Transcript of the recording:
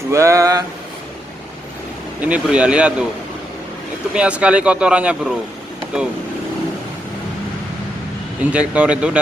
Dua ini bro ya, lihat tuh. Itu punya sekali kotorannya bro. Tuh. Injektor itu.